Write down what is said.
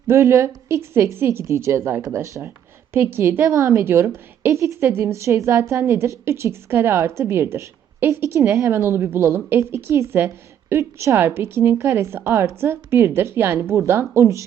Bölü x eksi 2 diyeceğiz arkadaşlar. Peki devam ediyorum. Fx dediğimiz şey zaten nedir? 3x kare artı 1'dir. F2 ne? Hemen onu bir bulalım. F2 ise 3 çarpı 2'nin karesi artı 1'dir. Yani buradan 13.